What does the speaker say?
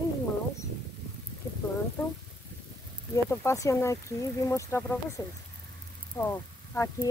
Irmãos que plantam. E eu tô passeando aqui e vim mostrar pra vocês. Ó, aqui.